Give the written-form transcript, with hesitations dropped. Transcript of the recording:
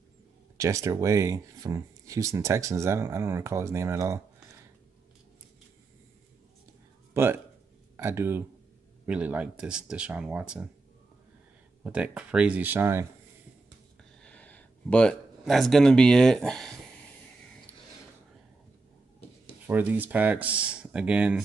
Jester Way from Houston Texans. I don't recall his name at all. But I do really like this Deshaun Watson with that crazy shine. But that's going to be it for these packs. Again,